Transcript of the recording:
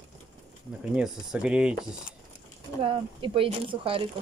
Наконец-то согреетесь. Да, и поедим сухариков.